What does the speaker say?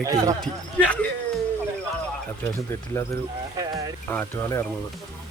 കയറ്റി. അത്യാവശ്യം തെറ്റില്ലാത്തൊരു ആറ്റുവാളയായിരുന്നത്.